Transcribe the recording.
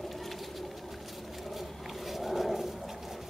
(no speech)